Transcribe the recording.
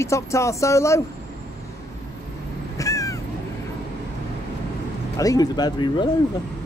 Toptar Solo. I think he was about to be run over.